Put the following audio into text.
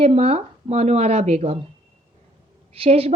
মা মনোয়ারা বেগম। শেষ।